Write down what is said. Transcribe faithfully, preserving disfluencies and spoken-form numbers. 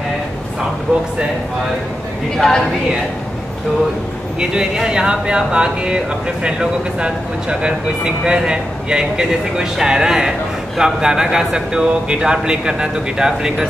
है, sound box है और गिटार भी है। तो ये जो एरिया है यहाँ पे आप आके अपने फ्रेंड लोगों के साथ कुछ, अगर कोई सिंगर है या इनके जैसे कोई शायरा है तो आप गाना गा सकते हो, गिटार प्ले करना है तो गिटार प्ले कर।